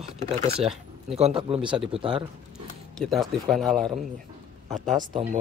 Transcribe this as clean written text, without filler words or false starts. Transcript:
Kita tes ya. Ini kontak belum bisa diputar. Kita aktifkan alarm nih. Atas tombol.